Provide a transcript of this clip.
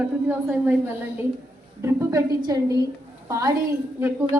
ప్రకృతి వ్యవసాయం వైపు వెళ్ళండి, డ్రిప్ పెట్టించండి, పాడి ఎక్కువగా.